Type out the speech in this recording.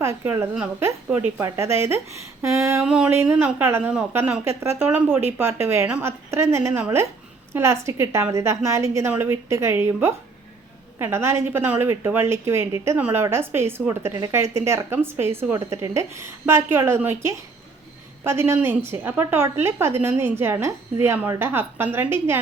ബാക്കിയുള്ളത് നമുക്ക് body part, അതായത് മുകളിൽ നിന്ന് നമുക്ക് അളന്ന് നോക്കാം. നമുക്ക് എത്രത്തോളം ബോഡി പാർട്ട് വേണം അത്രയും തന്നെ നമ്മൾ ഇലാസ്റ്റിക് ഇട്ടാൽ മതി. ഇതാ 4 ഇഞ്ച് നമ്മൾ വിട്ട് കഴിയുമ്പോൾ കണ്ടോ, 4 ഇഞ്ച് ഇപ്പോൾ നമ്മൾ വിട്ടു. വള്ളിക്ക് വേണ്ടിയിട്ട് നമ്മളവിടെ സ്പേസ് കൊടുത്തിട്ടുണ്ട്. കഴുത്തിന്റെ ഇറക്കം സ്പേസ് കൊടുത്തിട്ടുണ്ട്. ബാക്കിയുള്ളത് നോക്കി 11 ഇഞ്ച്. അപ്പോൾ ടോട്ടൽ 11 ഇഞ്ചാണ് സിയാമോളുടെ ഹാഫ്. 12 ഇഞ്ചാണ്.